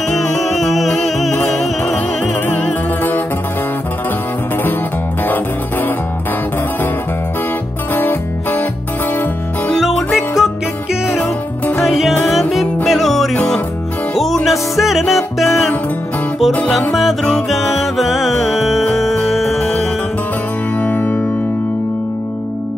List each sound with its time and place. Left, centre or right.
0.1 s music: centre
2.4 s music: left
5.2 s music: left
7.9 s music: left
9.8 s music: centre
11.1 s music: left
11.8 s music: centre
16.9 s music: centre
20.8 s music: left